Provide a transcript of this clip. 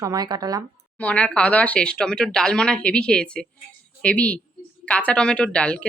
সময় কাটালাম। মনার খাওয়া দাওয়া শেষ। টমেটোর ডাল মনা হেভি খেয়েছে, হেভি কাঁচা টমেটোর ডাল।